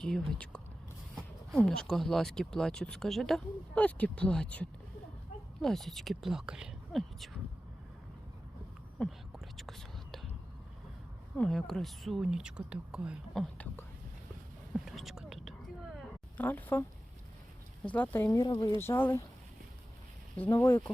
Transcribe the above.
Девочка. Немножко глазки плачут, скажи, да? Глазки плачут. Глазочки плакали. Ну ничего. Моя курочка золотая. Моя красунечка такая. О, такая. Мирочка тут. Альфа. Злата і Міра виїжджали з нової.